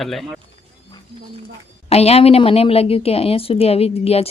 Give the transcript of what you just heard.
અહીંયા આવીને મને એમ લાગ્યું કે અહીંયા સુધી આવી જ ગયા.